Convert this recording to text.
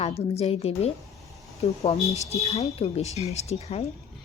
স্বাদ অনুযায়ী দেবে, কেউ কম মিষ্টি খায়, কেউ বেশি মিষ্টি খায়।